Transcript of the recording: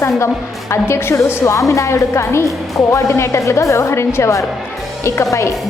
సంఘం అధ్యక్షుడు స్వామినాయుడు కానీ కోఆర్డినేటర్లుగా వ్యవహరించేవారు. ఇకపై